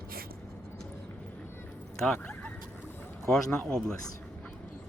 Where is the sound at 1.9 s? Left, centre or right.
Centre.